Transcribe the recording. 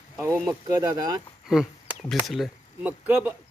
अहो मक्क दादा. भिजले. मक्क.